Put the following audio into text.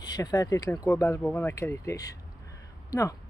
Se feltétlenül kolbászból van a kerítés. Na,